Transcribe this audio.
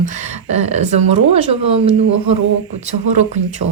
заморожувала минулого року, цього року нічого.